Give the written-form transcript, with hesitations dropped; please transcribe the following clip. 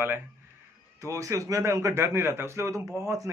वाला है, तो उससे उसमें ना उनका डर नहीं रहता, इसलिए वो एकदम बहुत।